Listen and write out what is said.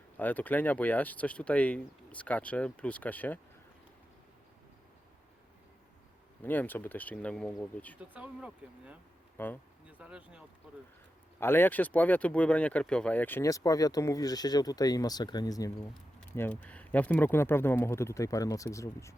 Ale to klenia, bo jaś, coś tutaj skacze, pluska się. No nie wiem, co by to jeszcze innego mogło być. I to całym rokiem, nie? No. Niezależnie od pory. Ale jak się spławia, to były brania karpiowe, a jak się nie spławia, to mówi, że siedział tutaj i masakra, nic nie było. Nie wiem. Ja w tym roku naprawdę mam ochotę tutaj parę nocek zrobić.